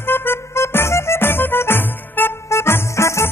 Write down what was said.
(no speech)